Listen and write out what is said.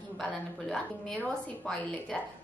බලන්න පුළුවන්. මේ රෝස් හිප් ඔයිල් එක.